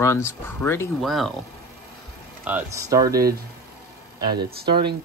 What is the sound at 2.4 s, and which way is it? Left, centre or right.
Speech, centre.